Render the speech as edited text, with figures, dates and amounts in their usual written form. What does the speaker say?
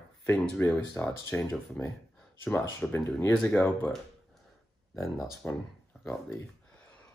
Things really started to change up for me. Something I should have been doing years ago, but then that's when I got the